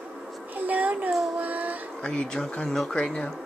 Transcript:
Hello, Noah. Are you drunk on milk right now?